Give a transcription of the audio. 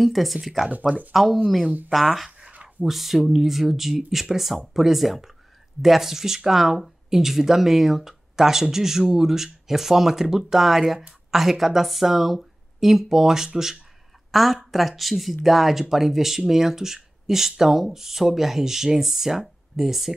Intensificado, podem aumentar o seu nível de expressão. Por exemplo, déficit fiscal, endividamento, taxa de juros, reforma tributária, arrecadação, impostos, atratividade para investimentos estão sob a regência desse